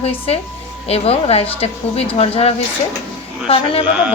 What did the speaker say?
হয়েছে এবং রাইসটা খুবই ঝরঝরা হয়েছে। ফারহানের বাবা।